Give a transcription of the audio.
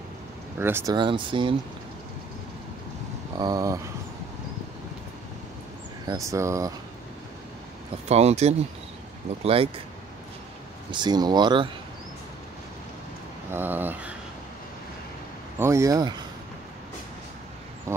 Restaurant scene. Has a fountain, look like. I'm seeing water. Oh yeah.